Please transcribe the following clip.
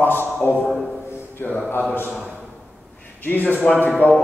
Crossed over to the other side. Jesus wanted to go.